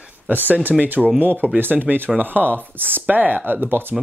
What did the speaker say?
A centimetre or more, probably a centimetre and a half spare at the bottom.